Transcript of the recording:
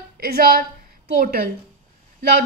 Is our portal. Now.